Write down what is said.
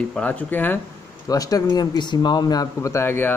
पढ़ा चुके हैं। तो अष्टक नियम की सीमाओं में आपको बताया गया।